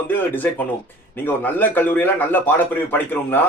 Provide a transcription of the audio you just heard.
வந்து டிசைட் பண்ணுவோம். நீங்க ஒரு நல்ல கல்லூரியில நல்ல பாடப்பிரிவு படிக்கணும்னா.